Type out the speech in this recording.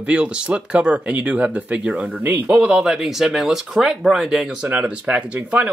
Reveal the slipcover, and you do have the figure underneath. But with all that being said, man, let's crack Bryan Danielson out of his packaging, find out